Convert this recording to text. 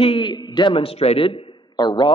He demonstrated a raw.